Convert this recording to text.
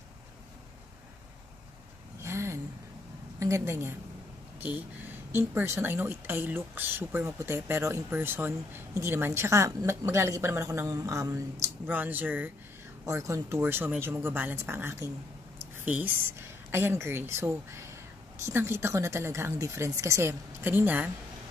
Yan. Ang ganda niya. Okay? In person, I know I look super maputi, pero in person, hindi naman. Tsaka, maglalagay pa naman ako ng bronzer or contour, so medyo magbabalance pa ang aking face. Ayan, girl. So, kitang-kita ko na talaga ang difference kasi kanina,